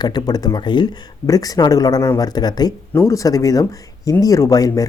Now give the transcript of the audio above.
கட்டுப்படுத்தும் வகையில் பிரிக்ஸ் நாடுகளுடனான வர்த்தகத்தை 100% இந்திய ரூபாயில்.